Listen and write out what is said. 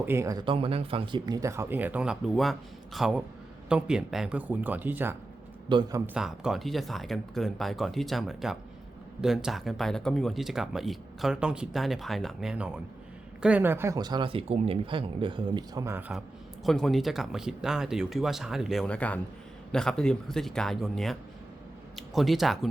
เองอาจจะต้องมานั่งฟังคลิปนี้แต่เขาเองอาจจะต้องรับรู้ว่าเขาต้องเปลี่ยนแปลงเพื่อคุณก่อนที่จะ โดนคำสาปก่อนที่จะสายกันเกินไปก่อนที่จะเหมือนกับ เดินจากกันไปแล้วก็มีวันที่จะกลับมาอีก เขาจะต้องคิดได้ในภายหลังแน่นอน ก็เลยในไพ่ของชาวราศีกุมเนี่ยมีไพ่ของ The Hermit เข้ามาครับ คนคนนี้จะกลับมาคิดได้แต่อยู่ที่ว่าช้าหรือเร็วนะกันนะครับในเดือนพฤศจิกายนนี้ คนที่จากคุณ